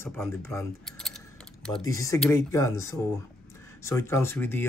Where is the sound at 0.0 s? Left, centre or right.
Centre.